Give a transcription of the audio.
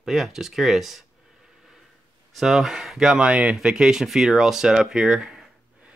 But yeah, just curious. So, got my vacation feeder all set up here.